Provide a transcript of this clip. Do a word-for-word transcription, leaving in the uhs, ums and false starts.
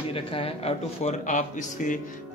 रखा है। Auto for आप इसके।